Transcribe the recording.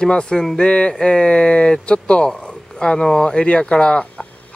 きますんで、ちょっとエリアから。